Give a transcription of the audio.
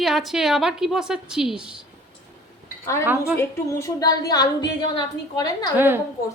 আছে, আবার কি বসাচ্ছিস? আর একটু মুসুর ডাল দিয়ে আলু দিয়ে যেমন আপনি করেন না, ওরকম।